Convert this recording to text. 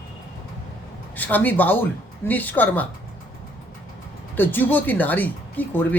স্বামী বাউল, নিষ্কর্মা, তো যুবতী নারী কি করবে?